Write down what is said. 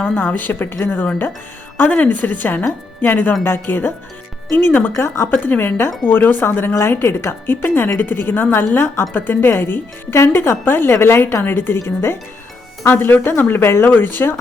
ആവശ്യപ്പെട്ടിരുന്നത് കൊണ്ട് അതിനനുസരിച്ചാണ് ഞാനിത് ഉണ്ടാക്കിയത്. ഇനി നമുക്ക് അപ്പത്തിന് വേണ്ട ഓരോ സാധനങ്ങളായിട്ട് എടുക്കാം. ഇപ്പം ഞാൻ എടുത്തിരിക്കുന്ന നല്ല അപ്പത്തിന്റെ അരി 2 കപ്പ് ലെവലായിട്ടാണ് എടുത്തിരിക്കുന്നത്. അതിലോട്ട് നമ്മൾ വെള്ളമൊഴിച്ച്